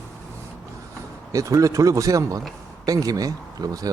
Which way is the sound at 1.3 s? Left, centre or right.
Right.